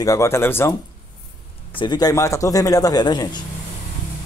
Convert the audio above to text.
Ligar agora a televisão. Você viu que a imagem tá toda avermelhada, né, gente?